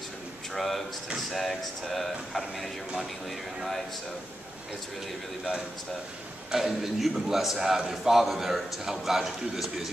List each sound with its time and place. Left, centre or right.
0.6 s a man's voice: centre
6.5 s a man's voice: centre